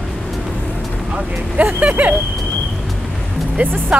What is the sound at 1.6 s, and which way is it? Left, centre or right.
Speech, right.